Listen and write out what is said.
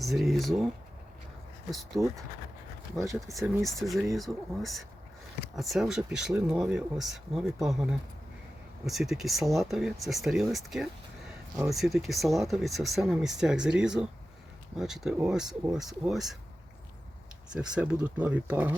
Зрізу. Ось тут. Бачите, це місце зрізу. Ось. А це вже пішли нові, ось, нові пагони. Оці такі салатові, це старі листки. А оці такі салатові, це все на місцях зрізу. Бачите, ось, ось, ось. Це все будуть нові пагони.